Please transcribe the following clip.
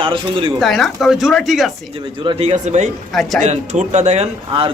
আরো সুন্দর হইবো। তাই না? তবে জোড়া ঠিক আছে। জি ভাই, জোড়া ঠিক আছে ভাই। আচ্ছা। দেখেন, ঠোঁটটা দেখেন আর।